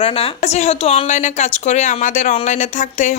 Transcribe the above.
না। যেহেতু অনলাইনে কাজ করি, আমাদের অনলাইনে থাকতেই।